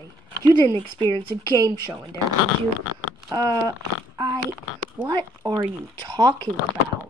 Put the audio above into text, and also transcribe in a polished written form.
You didn't experience a game show in there, did you? What are you talking about?